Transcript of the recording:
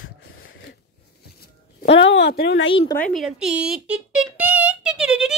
Ahora vamos a tener una intro, miren.